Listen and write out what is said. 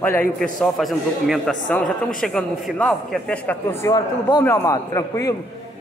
Olha aí o pessoal fazendo documentação. Já estamos chegando no final, porque até as 14 horas. Tudo bom, meu amado? Tranquilo?